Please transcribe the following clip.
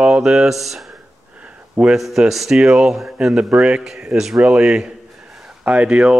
All this with the steel and the brick is really ideal.